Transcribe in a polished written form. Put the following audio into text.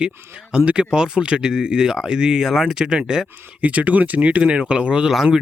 అందుకే పవర్ఫుల్ చెట్టు ఇది. ఇది ఎలాంటి చెట్టు అంటే ఈ చెట్టు గురించి నీట్గా నేను ఒక రోజు లాంగ్.